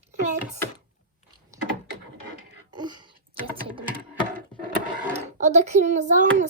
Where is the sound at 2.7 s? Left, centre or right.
Centre.